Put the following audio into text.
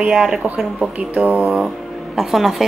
Voy a recoger un poquito la zona.